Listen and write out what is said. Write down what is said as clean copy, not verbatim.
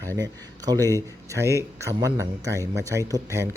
ายเนี่ยเขาเลยใช้คำว่าหนังไก่มาใช้ทดแทน